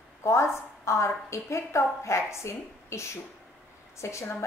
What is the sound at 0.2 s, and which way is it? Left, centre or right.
A woman's voice, left.